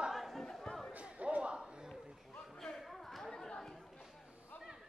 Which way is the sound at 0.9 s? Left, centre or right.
Right.